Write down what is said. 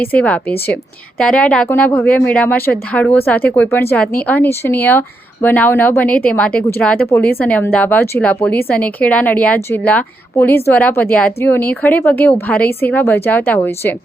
સેવા આપે છે. ત્યારે આ ડાકોરના ભવ્ય મેળામાં શ્રદ્ધાળુઓ સાથે કોઈપણ જાતની અનિચ્છનીય બનાવ ન બને તે માટે ગુજરાત પોલીસ અને અમદાવાદ જિલ્લા પોલીસ અને ખેડા નડિયાદ જિલ્લા પોલીસ દ્વારા પદયાત્રીઓની ખડે પગે ઊભા રહી સેવા બજાવતા હોય છે.